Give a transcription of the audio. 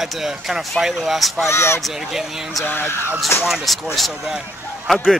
Had to kind of fight the last 5 yards there to get in the end zone. I just wanted to score so bad. How good